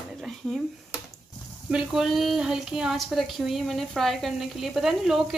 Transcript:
रहीम। बिल्कुल हल्की आंच पर रखी हुई है मैंने फ्राई करने के लिए। पता नहीं लोग।